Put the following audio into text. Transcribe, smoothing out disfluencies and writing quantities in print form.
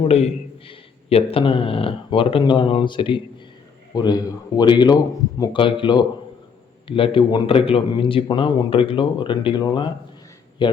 அறுவடை எத்தனை வருடங்களானாலும் சரி, ஒரு 1 கிலோ, 3/4 கிலோ, இல்லாட்டி 1.5 கிலோ, மிஞ்சி போனால் 1.5 கிலோ, 2 கிலோலாம்.